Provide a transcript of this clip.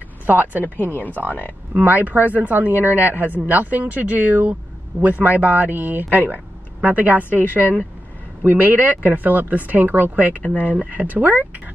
Thoughts and opinions on it. My presence on the internet has nothing to do with my body. Anyway, I'm at the gas station. We made it. Gonna fill up this tank real quick and then head to work.